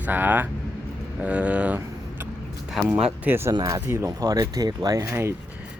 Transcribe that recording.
ษา ธรรมเทศนาที่หลวงพ่อได้เทศไว้ให้